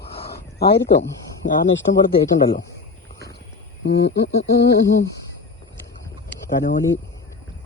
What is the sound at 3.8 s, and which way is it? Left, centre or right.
Speech, left.